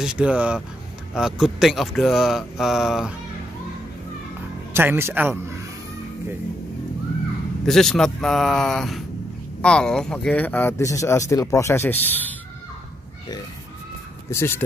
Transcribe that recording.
This is the good thing of the Chinese elm. Okay, this is not all. Okay, this is still processes. Okay, this is the